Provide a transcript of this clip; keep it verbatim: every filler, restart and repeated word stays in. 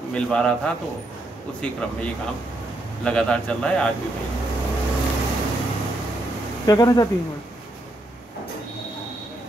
मिल पा रहा था, तो उसी क्रम में ये काम लगातार चल रहा है। आज भी वही। क्या कहना चाहती हैं मैडम?